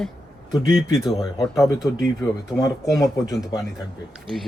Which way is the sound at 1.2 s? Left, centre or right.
Centre.